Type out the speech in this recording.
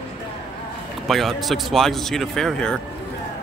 By Six Flags and Cedar Fair here.